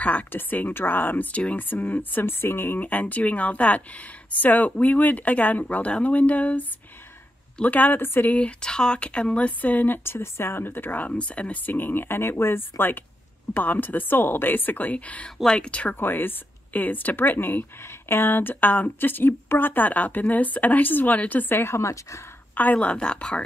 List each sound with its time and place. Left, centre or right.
0.3 s speech: left
2.8 s speech: left
7.6 s speech: left
8.4 s speech: centre; by 9.9 s left
10.0 s speech: left
11.1 s speech: left
15.4 s speech: centre
15.7 s speech: left
16.0 s speech: left
21.5 s speech: left
22.6 s speech: left